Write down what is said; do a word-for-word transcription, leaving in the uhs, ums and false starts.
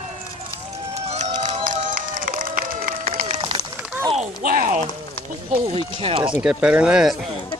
Oh, wow! Holy cow. Doesn't get better than that.